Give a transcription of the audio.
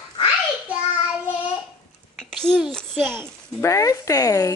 I got it. Pieces. Birthday.